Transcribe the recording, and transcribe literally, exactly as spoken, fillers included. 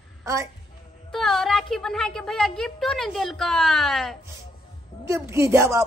आय। तो राखी बन्हा के भैया गिफ्टो नहीं देलकै। गिफ्ट की जवाब।